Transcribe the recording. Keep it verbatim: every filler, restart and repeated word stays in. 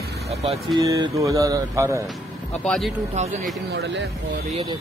Apache दो हज़ार अठारह है। अपाची दो हज़ार अठारह मॉडल है। और ये।